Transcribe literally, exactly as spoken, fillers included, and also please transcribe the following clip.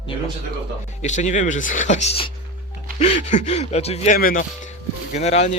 Nie róbcie tego w domu. Jeszcze nie wiemy, że są gości. Znaczy wiemy, no. Generalnie.